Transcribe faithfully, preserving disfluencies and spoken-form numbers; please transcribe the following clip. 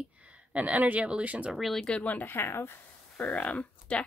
And Energy Evolution's a really good one to have for um, deck.